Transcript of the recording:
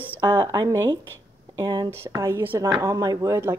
I make, and I use it on all my wood.